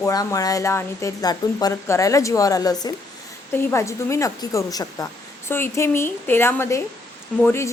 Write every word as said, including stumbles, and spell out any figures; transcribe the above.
पोळा मळायला आणि ते लाटून परत करायला जीवावर आलं असेल तर ही भाजी तुम्ही नक्की करू शकता. सो इथे मी तेलामध्ये मोहरी.